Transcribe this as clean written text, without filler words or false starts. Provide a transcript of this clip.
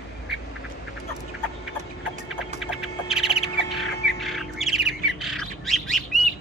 (no speech)